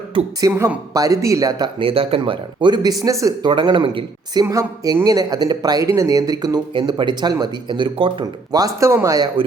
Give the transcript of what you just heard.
2, സിംഹം പരിധിയില്ലാത്ത നേതാക്കന്മാരാണ്. ഒരു ബിസിനസ് തുടങ്ങണമെങ്കിൽ സിംഹം എങ്ങനെ അതിന്റെ പ്രൈഡിനെ നിയന്ത്രിക്കുന്നു എന്ന് പഠിച്ചാൽ മതി എന്നൊരു കോട്ടുണ്ട്. വാസ്തവമായ ഒരു